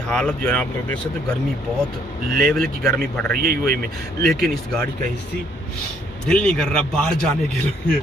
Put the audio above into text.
हालत जो है आप लोग देख सकते हो, गर्मी बहुत लेवल की गर्मी पड़ रही है यूएई में, लेकिन इस गाड़ी का एसी दिल नहीं कर रहा बाहर जाने के लिए।